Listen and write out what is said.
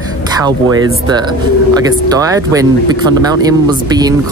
Cowboys that I guess died when Big Thunder Mountain was being